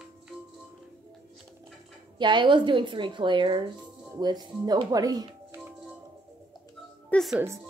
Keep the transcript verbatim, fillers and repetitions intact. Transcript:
Yeah, I was doing three players with nobody. This is